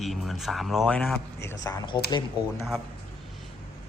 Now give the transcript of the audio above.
40,300นะครับ เอกสารครบเล่มโอนนะครับ